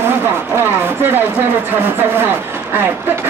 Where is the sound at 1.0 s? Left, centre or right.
Right.